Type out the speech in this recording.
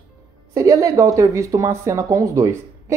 Seria legal ter visto uma cena com os dois.